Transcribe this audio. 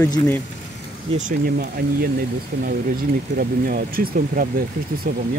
Rodziny. Jeszcze nie ma ani jednej doskonałej rodziny, która by miała czystą prawdę Chrystusową.